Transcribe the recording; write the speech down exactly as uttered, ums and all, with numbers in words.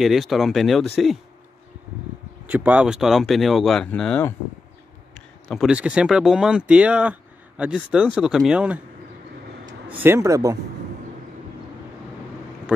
Querer estourar um pneu desse aí? Tipo, ah, vou estourar um pneu agora. Não. Então por isso que sempre é bom manter a, a distância do caminhão, né? Sempre é bom.